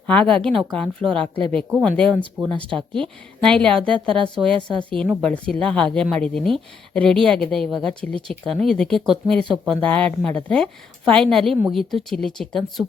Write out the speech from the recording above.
ಹಾಗಾಗಿ ನಾವು ಕಾರ್ನ್ಫ್ಲೋರ್ ಹಾಕಲೇಬೇಕು. ಒಂದೇ ಒಂದು ಸ್ಪೂನಷ್ಟು ಹಾಕಿ. ನಾ ಇಲ್ಲಿ ಯಾವುದೇ ಥರ ಸೋಯಾ ಸಾಸ್ ಏನೂ ಬಳಸಿಲ್ಲ, ಹಾಗೆ ಮಾಡಿದ್ದೀನಿ. ರೆಡಿಯಾಗಿದೆ ಇವಾಗ ಚಿಲ್ಲಿ ಚಿಕನು. ಇದಕ್ಕೆ ಕೊತ್ತಂಬರಿ ಸೊಪ್ಪೊಂದು ಆ್ಯಡ್ ಮಾಡಿದ್ರೆ ಫೈನಲಿ ಮುಗೀತು ಚಿಲ್ಲಿ ಚಿಕನ್.